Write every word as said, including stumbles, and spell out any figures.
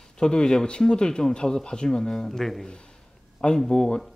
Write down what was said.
저도 이제 뭐 친구들 좀 자주 봐주면은 네네. 아니 뭐.